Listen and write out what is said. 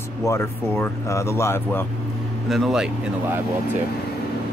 Water for the live well, and then the light in the live well too.